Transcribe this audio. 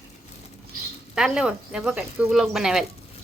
તાર લેવો? લે પકડ, તું બ્લોગ બનાવેલ.